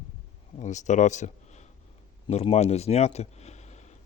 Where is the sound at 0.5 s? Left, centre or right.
Left.